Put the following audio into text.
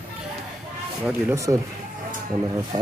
Đó thì lớp sơn. Còn phá.